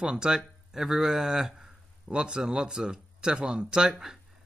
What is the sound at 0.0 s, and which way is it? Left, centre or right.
A man's voice, centre.